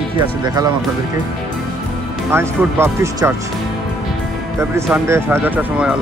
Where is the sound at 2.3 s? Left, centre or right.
Centre.